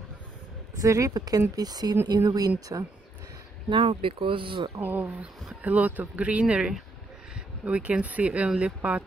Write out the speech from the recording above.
The river can be seen in winter. Now, because of a lot of greenery, we can see only part.